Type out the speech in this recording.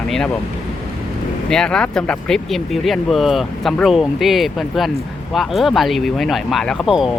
นี้นะผม เนี่ยครับสำหรับคลิป Imperial World สำโรงที่เพื่อนๆ ว่าเออมารีวิวให้หน่อยมาแล้วครับผ